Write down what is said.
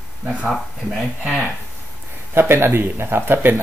นะครับ เห็นไหม had ถ้าเป็นอดีตนะครับ ถ้าเป็น